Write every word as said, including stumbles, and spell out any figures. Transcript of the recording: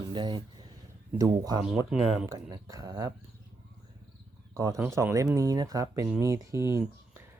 ได้ ดูความงดงามกันนะครับ ก็ทั้งสองเล่มนี้นะครับ เป็นมีดที่